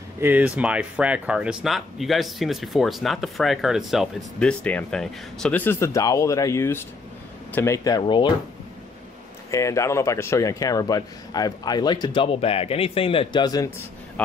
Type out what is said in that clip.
Is my frag cart, and it's not, you guys have seen this before, it's not the frag cart itself, it's this damn thing. So this is the dowel that I used to make that roller, and I don't know if I can show you on camera, but I like to double bag anything that doesn't